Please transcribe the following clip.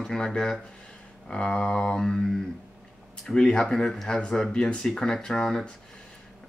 Something like that. Really happy that it has a BNC connector on it.